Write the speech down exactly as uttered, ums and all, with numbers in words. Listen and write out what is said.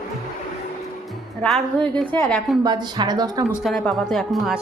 রাত হয়ে গেছে আর এখন বাজে সাড়ে দশটা। মুস্কানের পাপা তো এখনও।